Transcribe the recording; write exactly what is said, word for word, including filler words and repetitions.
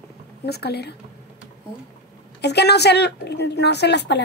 Una escalera. Oh. Es que no sé, no sé las palabras.